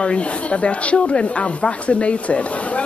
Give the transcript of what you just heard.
That their children are vaccinated.